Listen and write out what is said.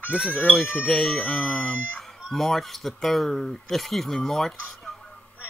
This is early today, March the 3rd, excuse me, March.